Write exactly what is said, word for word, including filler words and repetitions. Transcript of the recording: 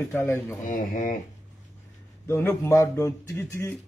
Taala ye ɲɔgɔn. Donc ne tun b'a dɔn tigitigi.